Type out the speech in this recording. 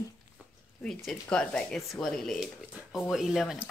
We just got back. It's really late, over 11.